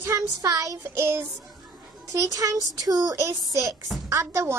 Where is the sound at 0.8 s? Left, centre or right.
Right.